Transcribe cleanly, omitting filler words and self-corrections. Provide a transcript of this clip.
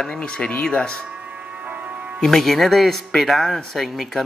Mis heridas y me llené de esperanza en mi camino.